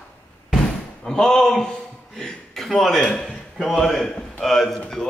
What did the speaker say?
I'm home! Come on in. Come on in. The